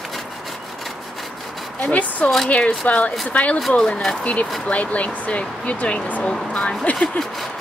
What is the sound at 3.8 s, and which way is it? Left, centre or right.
Speech, centre.